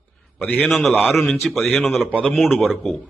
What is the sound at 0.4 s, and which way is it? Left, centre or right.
Speech, centre.